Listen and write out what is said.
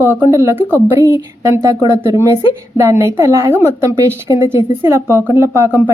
పోకుండల్లోకి కొబ్బరి అంతా కూడా తురిమేసి దాన్ని అయితే అలాగా మొత్తం పేస్ట్ కింద చేసేసి ఇలా పోకుండల పాకం.